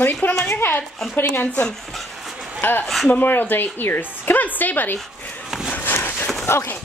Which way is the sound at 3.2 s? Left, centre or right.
Left.